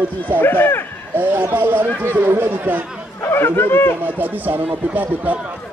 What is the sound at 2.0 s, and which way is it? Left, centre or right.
Speech, right.